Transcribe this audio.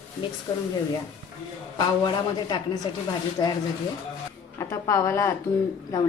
Mix करून घेऊया. पाववडामध्ये टाकण्यासाठी भाजी तयार झाली आहे. आता पावाला आतून लावण्या.